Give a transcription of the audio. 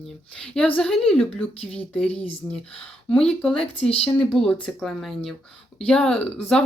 Я взагалі люблю квіти різні. В моїй колекції ще не було цикламенів. Я завжди